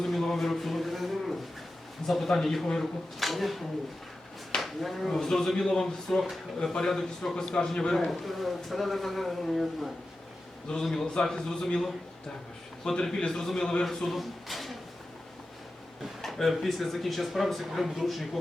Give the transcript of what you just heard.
Зрозуміло вам вирок суду? Зрозуміло. Запитання є по вироку? Конечно, нет. Я не могу. Зрозуміло вам срок, порядок і строк оскарження вироку? Порядок оскарження я знаю. Зрозуміло. Захист зрозуміло? Так. Потерпілі зрозуміло вирок суду? Після закінчення справи секретарем доручення.